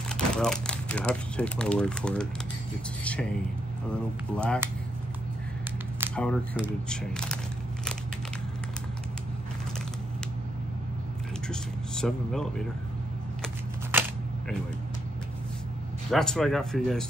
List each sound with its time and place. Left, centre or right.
0.1 s speech: centre
6.1 s speech: centre
11.4 s speech: centre
13.9 s single-lens reflex camera: centre
16.1 s speech: centre